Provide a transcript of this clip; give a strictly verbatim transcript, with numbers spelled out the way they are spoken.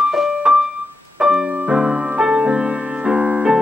(no speech)